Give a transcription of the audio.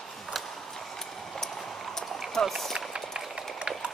Pass.